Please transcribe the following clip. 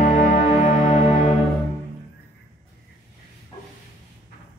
(no speech)